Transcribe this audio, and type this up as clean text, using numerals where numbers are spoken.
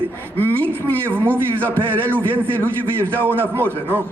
Nikt mi nie wmówi, że za PRL-u więcej ludzi wyjeżdżało nad morze, no.